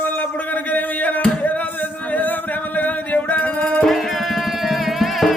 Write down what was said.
అప్పుడు కనుక ఏమి వేదాలు వేసిన వేద ప్రేమలు కానీ దేవుడా.